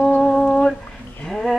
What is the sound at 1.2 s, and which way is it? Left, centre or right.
Livestock, centre.